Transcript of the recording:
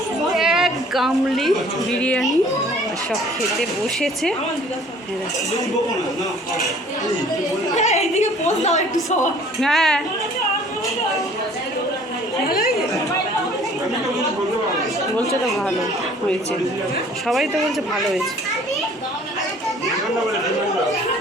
এক গামলি বিরিয়ানি সব খেতে বসেছে। এইদিকে পোজ দাও একটু সবাই। হ্যাঁ, বলছে তো ভালো হয়েছে, সবাই তো বলছে ভালো হয়েছে।